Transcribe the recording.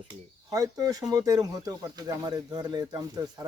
হয়তো সম্ভবত এরকম হতেও পারতো যে আমার ধরলে তো আমি তো।